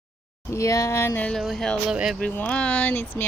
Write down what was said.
Yan, hello, hello everyone. It's me.